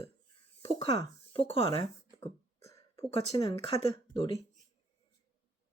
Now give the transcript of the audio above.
포커 알아요? 그 포카 치는 카드 놀이?